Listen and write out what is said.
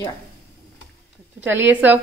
तो चलिए सर्व।